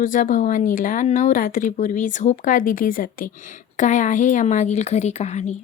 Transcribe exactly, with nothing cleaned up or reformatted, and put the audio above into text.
तुळजाभवानीला नवरात्रीपूर्वी झोप का दिली जाते? काय आहे यामागील खरी कहाणी?